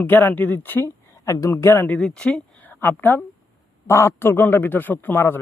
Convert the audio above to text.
Guarantee দিচ্ছি, একদম guarantee দিচ্ছি, আপনার 72 ঘন্টার ভিতর শত্রু মারা যাবে।